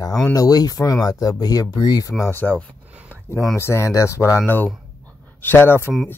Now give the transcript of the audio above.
I don't know where he from out there, but he a breed from out south. You know what I'm saying? That's what I know. Shout out from